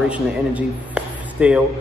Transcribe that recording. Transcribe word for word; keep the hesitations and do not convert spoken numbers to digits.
The energy still.